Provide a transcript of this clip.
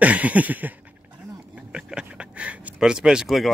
I don't know, man. But it's basically